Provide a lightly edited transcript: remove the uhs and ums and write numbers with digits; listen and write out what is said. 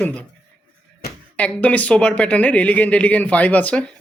সুন্দর, একদমই সোবার প্যাটার্নের elegant elegant vibe আছে।